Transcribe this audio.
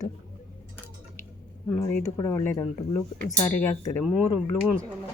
ನೋಡಿ, ಇದು ಕೂಡ ಒಳ್ಳೆಯದುಂಟು. ಬ್ಲೂ ಸಾರಿಗೆ ಆಗ್ತದೆ. ಮೂರು ಬ್ಲೂ ಉಂಟು.